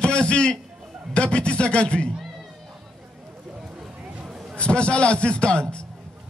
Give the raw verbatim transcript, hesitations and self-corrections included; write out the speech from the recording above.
Constituency Deputy Secretary, Special Assistant.